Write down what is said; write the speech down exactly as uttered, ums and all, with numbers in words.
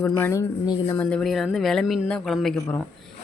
Good morning. இன்றைக்கி நம்ம இந்த வீடியோவில் வந்து வெலை மீன் தான் குழம்பு வைக்க போகிறோம்.